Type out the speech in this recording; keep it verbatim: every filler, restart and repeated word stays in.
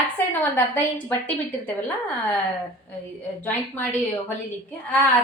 Back side ನಾವು ಒಂದು ಅರ್ಧ ಇಂಚ್ ಬಟ್ಟೆ ಬಿಟ್ಟಿರ್ತೇವಲ್ಲ ಜಾಯಿಂಟ್ ಮಾಡಿ ಹೊಲಿಲಿಕ್ಕೆ, ಆ.